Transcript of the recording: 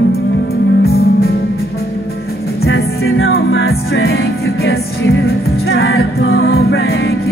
Testing all my strength against you, try to pull rank.